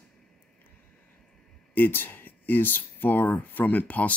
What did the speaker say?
It is far from impossible.